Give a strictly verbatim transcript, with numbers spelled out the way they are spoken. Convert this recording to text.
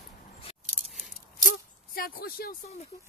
Oh, c'est accroché ensemble.